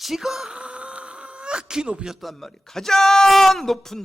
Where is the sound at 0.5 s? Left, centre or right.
Centre.